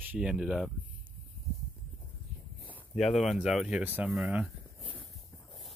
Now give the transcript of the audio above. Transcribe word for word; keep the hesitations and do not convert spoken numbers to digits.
She ended up. The other one's out here somewhere.